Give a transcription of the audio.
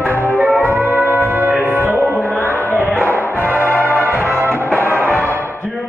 It's over my head. Do